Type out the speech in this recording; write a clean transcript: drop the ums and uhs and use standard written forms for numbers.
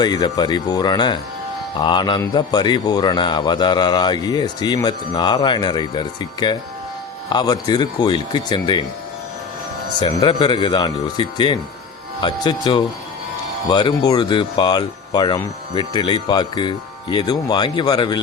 அத்வைத பரிபூரண ஆனந்த பரிபூரண அவதாரராகிய ஸ்ரீமத் நாராயணரை தரிசிக்க அவர் திருக்கோயிலுக்கு சென்றேன். சென்ற பிறகுதான் யோசித்தேன், அச்சச்சோ, வரும்பொழுது பால், பழம், வெற்றிலை பாக்கு எதுவும் வாங்கி வரவில்லை.